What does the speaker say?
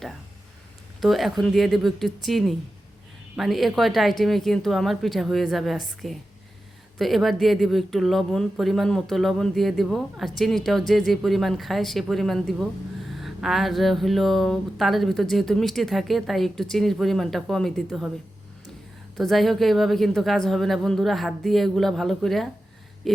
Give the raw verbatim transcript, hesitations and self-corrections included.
তো এখন দিয়ে দেবো একটু চিনি, মানে এ কয়টা আইটেমে কিন্তু আমার পিঠা হয়ে যাবে আজকে। তো এবার দিয়ে দেবো একটু লবণ, পরিমাণ মতো লবণ দিয়ে দেব। আর চিনিটাও যে যে পরিমাণ খায় সে পরিমাণ দিব। আর হলো তালের ভিতর যেহেতু মিষ্টি থাকে তাই একটু চিনির পরিমাণটা কমই দিতে হবে। তো যাই হোক, এইভাবে কিন্তু কাজ হবে না বন্ধুরা, হাত দিয়ে এগুলা ভালো করে।